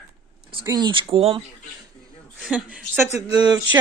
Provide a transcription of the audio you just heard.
С коньячком. Кстати, вчера.